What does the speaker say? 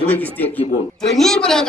Kiwei ki state ki bun. Te ngi pat ha